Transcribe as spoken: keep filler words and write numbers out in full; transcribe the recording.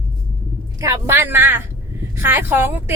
กลับบ้านมา ขายของ